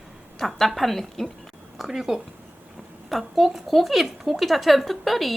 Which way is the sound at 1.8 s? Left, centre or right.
Centre.